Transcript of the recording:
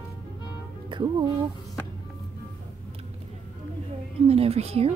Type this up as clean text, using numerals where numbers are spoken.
Cool. And then over here